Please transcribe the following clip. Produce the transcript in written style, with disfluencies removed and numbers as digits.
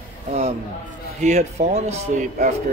He had fallen asleep after